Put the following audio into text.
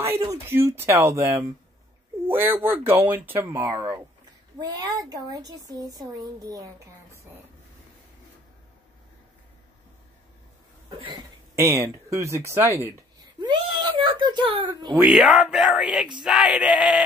Why don't you tell them where we're going tomorrow? We are going to see Celine Dion concert. And who's excited? Me and Uncle Tommy. We are very excited!